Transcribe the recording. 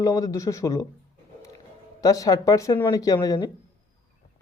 আমাদের 216, তার 60% মানে কি আমরা জানি?